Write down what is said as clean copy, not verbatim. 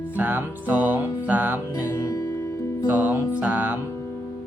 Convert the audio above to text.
32 31 23.